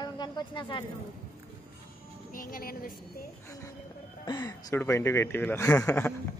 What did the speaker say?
కనిపించినా సార్ నువ్వు నేను కనిపిస్తే చూడు ఇంటికి టీవీలో.